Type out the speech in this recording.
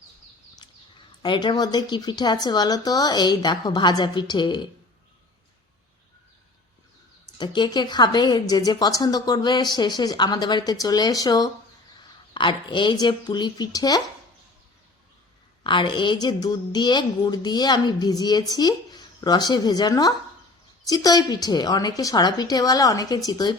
আর এটার মধ্যে কি পিঠে আছে বলো তো? এই দেখো ভাজা পিঠে। তা কে কে খাবে, যে যে পছন্দ করবে সে সে আমাদের বাড়িতে চলে এসো। আর এই যে পুলি পিঠে, আর এই যে দুধ দিয়ে গুড় দিয়ে আমি ভিজিয়েছি রসে ভেজানো চিতই পিঠে। অনেকে সরা পিঠে বলে, অনেকে চিতই।